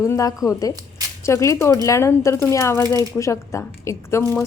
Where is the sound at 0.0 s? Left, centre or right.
Left.